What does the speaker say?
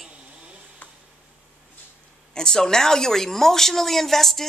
And so now you're emotionally invested.